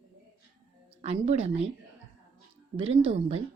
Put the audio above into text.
அன்புடைமை, விருந்தோம்பல்.